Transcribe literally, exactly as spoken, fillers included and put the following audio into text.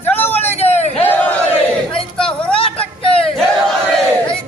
ಚಳವಳಿಗೆ, ರೈತ ಹೋರಾಟಕ್ಕೆ.